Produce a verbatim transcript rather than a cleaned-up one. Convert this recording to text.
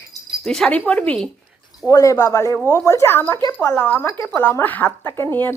তুই শাড়ি পরবি? ওলে বাবালে, ও বলছে আমাকে পলাও, আমাকে পলাও, আমার হাতটাকে নিয়ে।